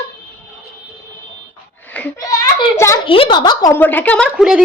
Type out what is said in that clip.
এ বাবা, কম্বলটাকে আমার খুলে।